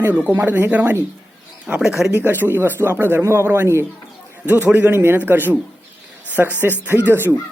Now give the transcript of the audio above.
લોકો માટે નહીં કરવાની. આપણે ખરીદી કરશું એ વસ્તુ આપણે ઘરમાં વાપરવાની છે. જો થોડી ઘણી મહેનત કરશું, સક્સેસ થઈ જશું.